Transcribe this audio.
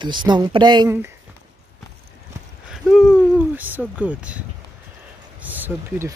To Shnong Pdeng. Ooh, so good. So beautiful.